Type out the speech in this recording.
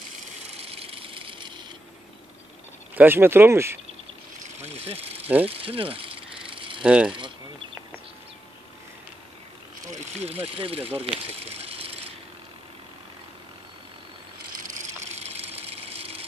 Kaç metre olmuş? Hangisi? He? Şimdi mi? He. Bakmadım. O 200 metre bile zor geçecek yani.